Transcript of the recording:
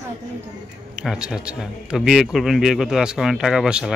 হয়তো হইতো না। আচ্ছা আচ্ছা, তো বিয়ে করবেন, বিয়ে করতে আজকে অনেক টাকা পয়সা।